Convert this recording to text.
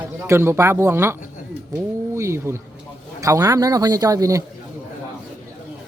จนบ่ป้าบวงเนาะ อุ้ยพุ่น เขางามแล้วเนาะพ่อใหญ่จ้อยปีนี้